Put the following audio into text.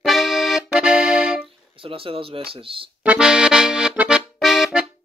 Esto lo hace dos veces.